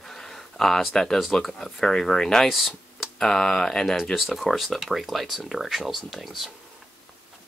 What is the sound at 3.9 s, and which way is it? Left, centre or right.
Speech, centre.